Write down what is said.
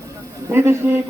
বিদেশি।